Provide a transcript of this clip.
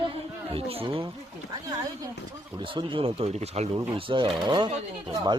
배추. 우리 손주는 또 이렇게 잘 놀고 있어요. 말.